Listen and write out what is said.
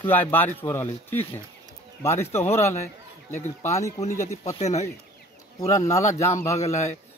आइ बारिश हो रहा है, ठीक है, बारिश तो हो रहा है, लेकिन पानी कोनी जति पते नहीं, पूरा नाला जाम भ गेल है।